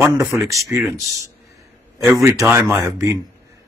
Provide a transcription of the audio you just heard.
Wonderful experience every time I have been.